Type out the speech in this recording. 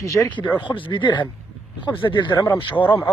تجاري كيبيعوا الخبز بدرهم، الخبزة ديال درهم راه مشهورة.